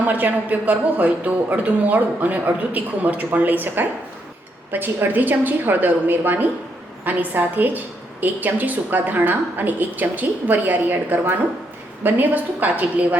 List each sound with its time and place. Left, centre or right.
0.0 s speech: right